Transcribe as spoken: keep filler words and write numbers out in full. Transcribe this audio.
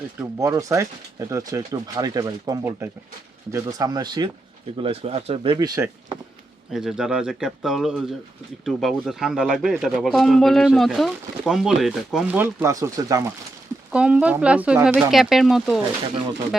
একটু বড় সাইজ, এটা হচ্ছে একটু ভারী টাইপের, কম্বল টাইপের, যেহেতু সামনে শীত এগুলো। আচ্ছা, বেবি শেক, এই যে যারা যে ক্যাপটা হলো যে একটু বাবুদের ঠান্ডা লাগবে, এটা ব্যবহার করতে পারবে। কম্বলের মতো। কম্বল, এটা কম্বল প্লাস হচ্ছে জামা, কম্বল প্লাস ওইভাবে ক্যাপের মতো। হ্যাঁ, ক্যাপের মতো।